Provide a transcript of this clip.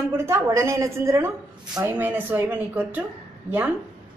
கொடுத்தா உடனே என்ன செஞ்சிடணும்? Y minus y1 equal to m.